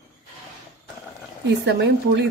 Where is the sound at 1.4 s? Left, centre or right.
Right.